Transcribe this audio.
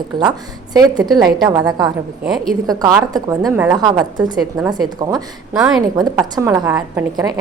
சேர்த்துக்கலாம். சேர்த்துட்டு லைட்டாக வதக்க ஆரம்பிங்க. இதுக்கு காரத்துக்கு வந்து மிளகா வத்தல் சேர்த்துனா சேர்த்துக்கோங்க. நான் இன்றைக்கி வந்து பச்சை மிளகா ஆட் பண்ணிக்கிறேன்.